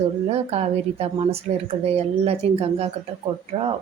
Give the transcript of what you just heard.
சொல்ல காவேரி தான் மனசில் இருக்கிறத எல்லாத்தையும் கங்கா கிட்ட கொட்டுறா.